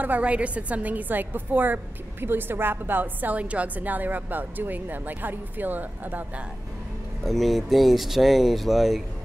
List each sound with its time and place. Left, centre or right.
0.0 s a woman's voice: right
7.2 s speech: centre